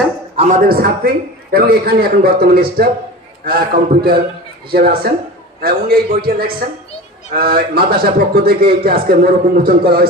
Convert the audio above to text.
আমাদের ছাত্রী এবং এখানে এখন বর্তমানে স্টাফ কম্পিউটার হিসেবে আছেন। উনি এই বইটা লেখছেন। মাদ্রাসার পক্ষ থেকে এইটা আজকে মোড়ক উন্মোচন করা হয়েছে।